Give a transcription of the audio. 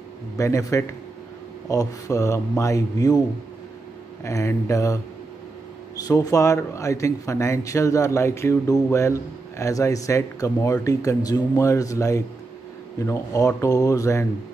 benefit of my view. And so far, I think financials are likely to do well. As I said, commodity consumers like autos and